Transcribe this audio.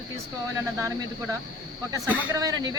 తీసుకోవాలన్న దాని మీద కూడా ఒక సమగ్రమైన నివేదిక.